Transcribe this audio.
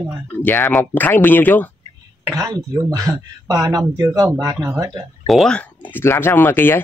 Dạ, một tháng bao nhiêu chú? Tháng triệu mà 3 năm chưa có một bạc nào hết. Ủa, làm sao mà kỳ vậy?